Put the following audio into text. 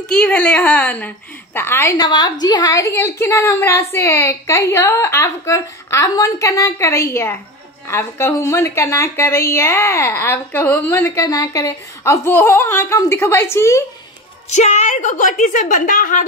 की भेलै हन? तऽ आइ नवाब जी हारि गेलखिन हन हमरा से। कहियौ आब मन केना करैया? आब कहू मन केना करैया? आब कहू मन केना करे? आ ओहो अहाँके हम दिखबै छी, 4 गो गोटी से बंदा हार।